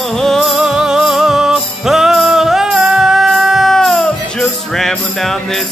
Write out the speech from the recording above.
Oh, just rambling down this.